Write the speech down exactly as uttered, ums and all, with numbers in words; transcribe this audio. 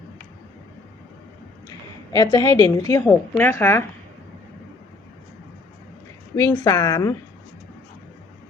แอดจะให้เด่นอยู่ที่หกนะคะ วิ่งสาม